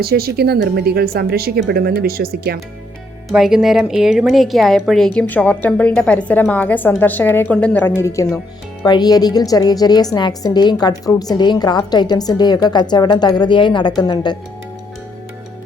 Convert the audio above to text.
അവശേഷിക്കുന്ന നിർമ്മിതികൾ സംരക്ഷിക്കപ്പെടുമെന്ന് വിശ്വസിക്കാം. വൈകുന്നേരം 7 മണിയൊക്കെ ആയപ്പോഴേക്കും ഷോർ ടെമ്പിളിന്റെ പരിസരമാകെ സന്ദർശകരെ കൊണ്ട് നിറഞ്ഞിരിക്കുന്നു. വഴിയരികിൽ ചെറിയ ചെറിയ സ്നാക്സിന്റെയും കട്ട് ഫ്രൂട്ട്സിന്റെയും ക്രാഫ്റ്റ് ഐറ്റംസിന്റെയും ഒക്കെ കച്ചവടം തകൃതിയായി നടക്കുന്നുണ്ട്.